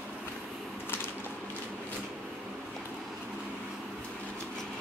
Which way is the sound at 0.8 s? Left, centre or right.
Left.